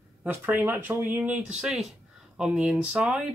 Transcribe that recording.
That's pretty much all you need to see on the inside.